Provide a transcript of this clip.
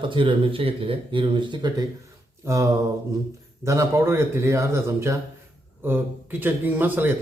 5 हिरव्या मिरची घेतलेली आहे, हिरवी मिरची तिखट आहे. धना पावडर घेतलेली आहे अर्धा चमचा, किचन किंग मसाला घेतला.